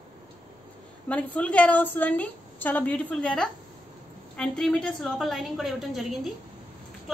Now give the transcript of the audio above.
మనకి ఫుల్ గేరా వస్తుందండి, చాలా beautiful Gera. And 3 metres లోపల లైనింగ్ కూడా ఇవ్వడం జరిగింది.